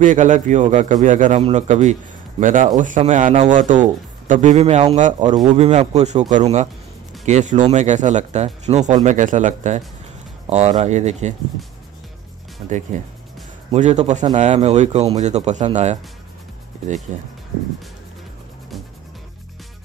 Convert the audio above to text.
एक अलग व्यू होगा। कभी अगर हम लोग कभी मेरा उस समय आना हुआ तो तभी भी मैं आऊँगा और वो भी मैं आपको शो करूँगा कि स्नो में कैसा लगता है, स्नोफॉल में कैसा लगता है। और ये देखिए, देखिए मुझे तो पसंद आया, मैं वही कहूँ मुझे तो पसंद आया। ये देखिए।